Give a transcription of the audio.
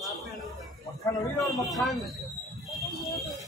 मक्खन हुई और मक्खन।